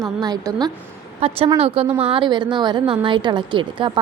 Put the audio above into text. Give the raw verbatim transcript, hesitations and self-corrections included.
നന്നായിട്ടൊന്ന് പച്ചമണമൊക്കെ ഒന്ന് മാറി വരുന്ന വരെ നന്നായിട്ട് ഇളക്കിയെടുക്കുക. അപ്പോൾ.